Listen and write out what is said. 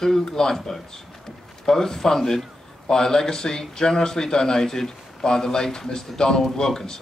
Two lifeboats, both funded by a legacy generously donated by the late Mr. Donald Wilkinson.